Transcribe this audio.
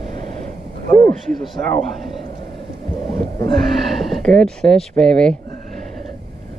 Oh, she's a sow. Good fish, baby.